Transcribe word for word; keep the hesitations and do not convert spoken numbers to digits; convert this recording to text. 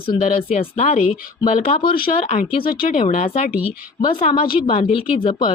सुंदर असे असणारे मलकापूर शहर आणखी स्वच्छ ठेवण्यासाठी व सामाजिक बांधिलकी जपत.